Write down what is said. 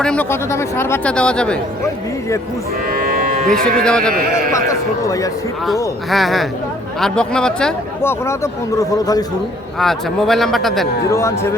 সর্বনিম্ন কত দামে সার বাচ্চা দেওয়া যাবে? ওই 20-21। 20-21 দেওয়া যাবে। বাচ্চা ছোট ভাইয়া, শীত তো। হ্যাঁ হ্যাঁ। আর বকনা বাচ্চা? বকনা তো 15-16 থেকে শুরু। আচ্ছা, মোবাইল নাম্বারটা দেন। 017।